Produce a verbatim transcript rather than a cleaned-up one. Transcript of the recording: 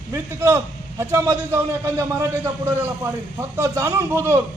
मी तिकडं ह्याच्यामध्ये जाऊन एखाद्या मराठ्याच्या पुढाऱ्याला पाडीन. फक्त जाणून बुजून.